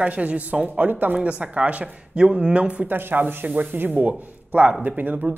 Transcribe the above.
Caixas de som, olha o tamanho dessa caixa e eu não fui taxado, chegou aqui de boa. Claro, dependendo do produto.